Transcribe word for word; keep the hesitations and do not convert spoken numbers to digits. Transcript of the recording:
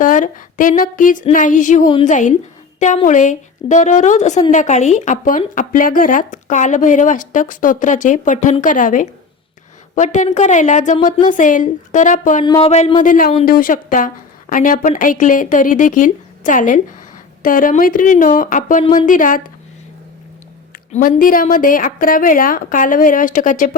तर ते नक्कीच नाहीशी होऊन जाईल. त्यामुळे दररोज संध्याकाळी आपण आपल्या घरात कालभैरवाष्टक स्तोत्राचे पठण करावे. पठण करायला जमत नसेल तर आपण मोबाईलमध्ये लावून देऊ शकता आणि आपण ऐकले तरी देखील चालेल. तर मैत्रिणींनो, आपण मंदिरात मंदिरामध्ये अकरा वेळा कालभैरवाष्टकाचे.